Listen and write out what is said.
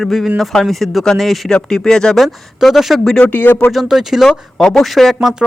বিভিন্ন ফার্মেসির দোকানে এই সিরাপটি পেয়ে যাবেন। তো দর্শক, ভিডিওটি এ পর্যন্তই ছিল। অবশ্যই একমাত্র।